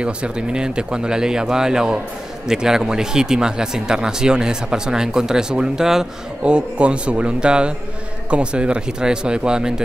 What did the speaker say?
Cierto inminentes, cuando la ley avala o declara como legítimas las internaciones de esas personas en contra de su voluntad o con su voluntad, cómo se debe registrar eso adecuadamente.